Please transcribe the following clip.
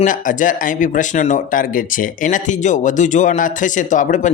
1000 IMP પ્રશ્નનો target છે. એનાથી જો વધુ જોવાના થશે તો આપણે પણ.